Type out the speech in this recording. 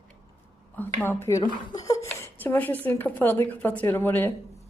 Ah, ne yapıyorum? Çamaşır suyun kapağını kapatıyorum oraya.